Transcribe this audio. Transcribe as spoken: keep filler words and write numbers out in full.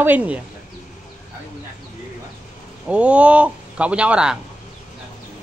Kawin ya? Kami punya sendiri, Mas. Oh, gak punya orang.